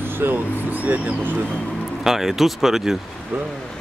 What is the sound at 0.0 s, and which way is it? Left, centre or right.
Speech, right.